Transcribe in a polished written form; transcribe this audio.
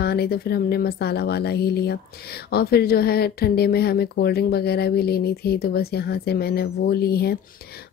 नहीं तो फिर हमने मसाला वाला ही लिया। और फिर जो है ठंडे में हमें कोल्ड ड्रिंक वगैरह भी लेनी थी, तो बस यहाँ से मैंने वो ली है।